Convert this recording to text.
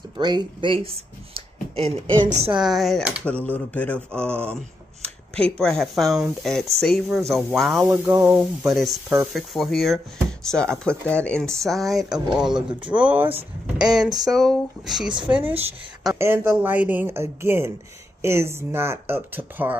The base. And inside, I put a little bit of paper I have found at Savers a while ago, but it's perfect for here. So I put that inside of all of the drawers. And so she's finished. And the lighting, again, is not up to par.